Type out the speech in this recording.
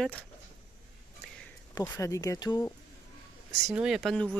Pour faire des gâteaux. Sinon, il n'y a pas de nouveauté.